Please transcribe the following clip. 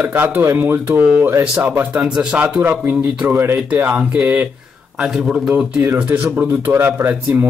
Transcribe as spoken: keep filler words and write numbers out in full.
Mercato è molto, è abbastanza satura, quindi troverete anche altri prodotti dello stesso produttore a prezzi molto.